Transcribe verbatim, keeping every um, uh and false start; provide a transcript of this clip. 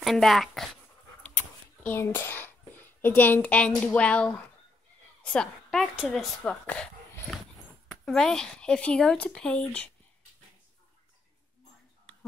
I'm back. And it didn't end well. So, back to this book. Right, if you go to page